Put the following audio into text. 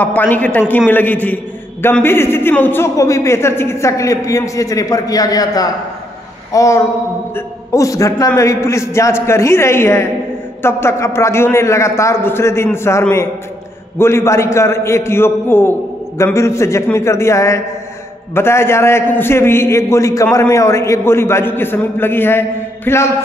पानी की टंकी में लगी थी। गंभीर स्थिति में उत्सव को भी बेहतर चिकित्सा के लिए पीएमसीएच रेफर किया गया था और उस घटना में अभी पुलिस जांच कर ही रही है। तब तक अपराधियों ने लगातार दूसरे दिन शहर में गोलीबारी कर एक युवक को गंभीर रूप से जख्मी कर दिया है। बताया जा रहा है कि उसे भी एक गोली कमर में और एक गोली बाजू के समीप लगी है। फिलहाल।